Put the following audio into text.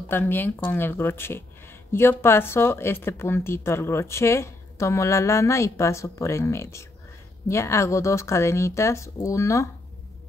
También con el crochet. Yo paso este puntito al crochet, tomo la lana y paso por en medio. Ya hago dos cadenitas, 1.